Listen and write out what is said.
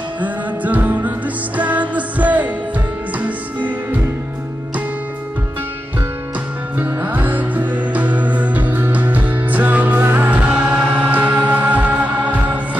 And I don't understand the same things as you, but I do. Don't laugh.